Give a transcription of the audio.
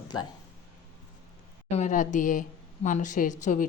বদলায়। ক্যামেরা দিয়ে মানুষের ছবি।